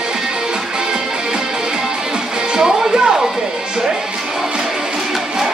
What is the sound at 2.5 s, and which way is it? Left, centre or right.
Music, centre.